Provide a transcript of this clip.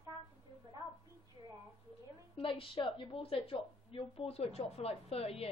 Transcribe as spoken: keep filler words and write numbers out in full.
Talking to, but I'll beat your ass, you hear me? Mate, shut up. Your balls won't drop. Your balls won't drop for like thirty years.